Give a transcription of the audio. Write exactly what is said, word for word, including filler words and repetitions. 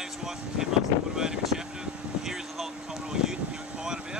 Name's Wife from Ken Marsden Automotive in Shepparton. Here is the Holden Commodore Ute you inquired about.